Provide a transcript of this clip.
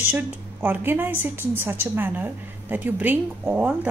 Should organize it in such a manner that you bring all the